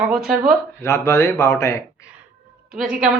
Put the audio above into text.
কাপড় ছাড়বো? রাত বাজে 12টা 1। তুমি আজকে কেমন?